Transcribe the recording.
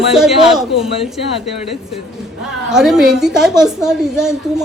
कोमलचे हात, कोमलचे हात एवढेच आहेत. अरे, मेहंदी काय बसणार डिझाईन तू.